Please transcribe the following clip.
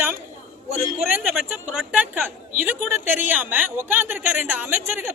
ஒரு குறைந்தபட்ச புரோட்டோகால் இது கூட தெரியாம உட்கார்ந்திருக்க ரெண்டு அமைச்சர்கள்.